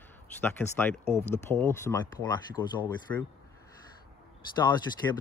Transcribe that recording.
So that can slide over the pole, so my pole actually goes all the way through. Stars just cable